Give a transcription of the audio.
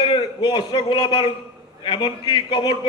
অস্ত্র গোলা বারুদ, এমনকি কমর।